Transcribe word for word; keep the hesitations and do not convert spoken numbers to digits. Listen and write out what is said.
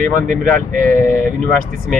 Süleyman Demirel e, Üniversitesi.